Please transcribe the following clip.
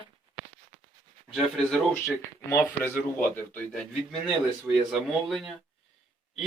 Вже фрезеровщик мав фрезерувати в той день. Відмінили своє замовлення.